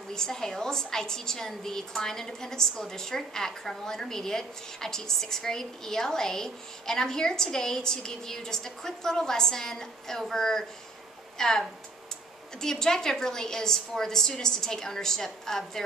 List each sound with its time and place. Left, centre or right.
0.1 s a woman's voice: centre
12.6 s a woman's voice: centre